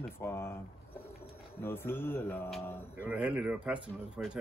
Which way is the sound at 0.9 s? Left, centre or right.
Left.